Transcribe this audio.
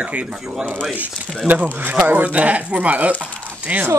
If you want to wait. No, I would not. That for my damn.